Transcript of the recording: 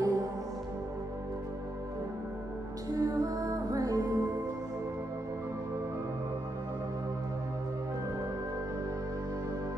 To erase.